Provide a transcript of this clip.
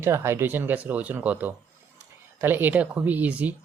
Hydrogen গ্যাসের ওজন কত? তাহলে এটা খুবই ইজি।